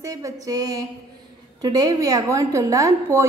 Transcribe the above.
Namaste bache. Today we are going to learn poem.